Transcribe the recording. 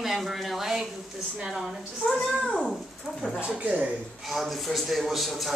Member in LA put this net on. It just Oh no, proper It's okay. Oh, the first day was so